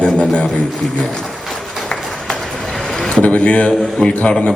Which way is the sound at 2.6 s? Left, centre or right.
Centre.